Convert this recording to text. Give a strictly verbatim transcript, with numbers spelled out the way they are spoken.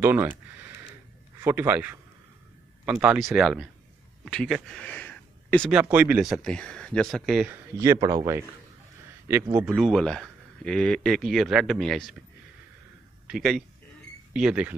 दोनों है forty five पैंतालीस रियाल में, ठीक है। इसमें आप कोई भी ले सकते हैं, जैसा कि ये पड़ा हुआ है एक एक वो ब्लू वाला है, ए, एक ये रेड में है इसमें, ठीक है जी। ये देख लें।